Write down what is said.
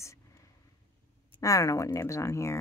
I don't know what nib's on here.